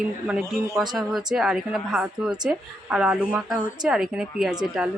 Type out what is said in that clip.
মানে ডিম কষা হয়েছে, আর এখানে ভাত হয়েছে, আর আলু মাখা হচ্ছে, আর এখানে পেঁয়াজের ডাল।